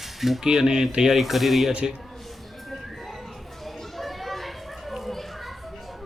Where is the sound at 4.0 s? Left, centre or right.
Centre.